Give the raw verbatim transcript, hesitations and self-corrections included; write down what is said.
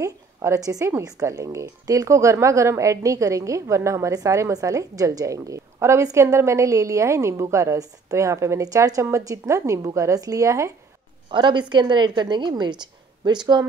और अच्छे से मिक्स कर लेंगे। तेल को गर्मा गर्म ऐड नहीं करेंगे वरना हमारे सारे मसाले जल जाएंगे। और अब इसके अंदर मैंने ले लिया है नींबू का रस। तो यहाँ पे मैंने चार चम्मच जितना नींबू का रस लिया है। और अब इसके अंदर ऐड कर देंगे मिर्च। मिर्च को हम।